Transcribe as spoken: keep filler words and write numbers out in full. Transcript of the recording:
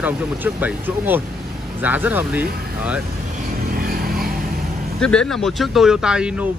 Đồng cho một chiếc bảy chỗ ngồi, giá rất hợp lý. Đấy. Tiếp đến là một chiếc Toyota Innova.